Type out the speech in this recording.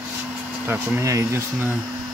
Так, у меня единственное.